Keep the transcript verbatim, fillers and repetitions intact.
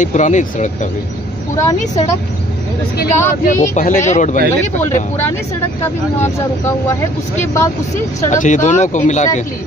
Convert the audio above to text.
पुरानी सड़क का भी पुरानी सड़क उसके लिए भी वो पहले जो रोड बनी वही बोल रहे, हाँ। पुरानी सड़क का भी मुआवजा रुका हुआ है। उसके बाद उसी सड़क अच्छा, ये दोनों को मिला के। Exactly.